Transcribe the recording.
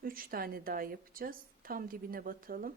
3 tane daha yapacağız. Tam dibine batalım.